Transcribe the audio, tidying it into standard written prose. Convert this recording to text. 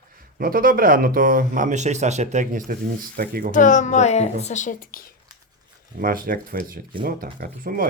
No to dobra, no to mamy 6 saszetek, niestety nic takiego To moje rzadkiego. saszetki. Masz jak twoje saszetki? No tak, a tu są moje.